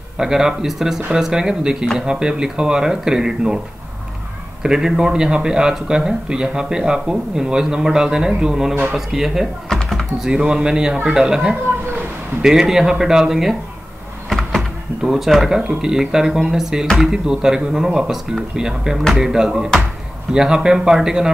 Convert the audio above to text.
अगर आप इस तरह से प्रेस करेंगे तो देखिए यहाँ पे अब लिखा हुआ आ रहा है credit note. Credit note यहाँ पे आ चुका है। तो यहाँ पे आपको इनवॉइस नंबर डाल देना है जो उन्होंने वापस किया है, 01 मैंने यहाँ पे डाला है। डेट यहाँ पे डाल देंगे 2/4 का, क्योंकि 1 तारीख को हमने सेल की थी, 2 तारीख को इन्होंने वापस की है, तो यहाँ पे हमने डेट डाल दी है। यहाँ पे हम पार्टी का नाम।